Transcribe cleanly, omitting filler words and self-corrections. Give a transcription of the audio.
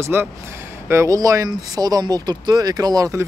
Onlayn savdom bo'lib turibdi. Ekranlar.